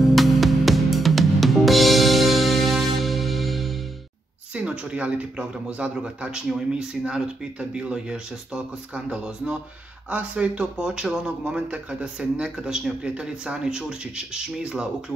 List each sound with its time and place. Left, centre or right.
0.1 s music: centre
4.6 s speech: right